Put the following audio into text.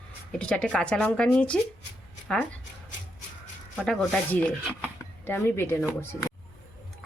একটু চারটে কাঁচা লঙ্কা নিয়েছি আর কটা গোটা জিরে, এটা আমি বেটে নেবো।